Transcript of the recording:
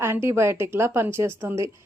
యాంటీబయాటిక్లా పనిచేస్తుంది.